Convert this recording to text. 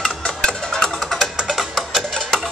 (no speech)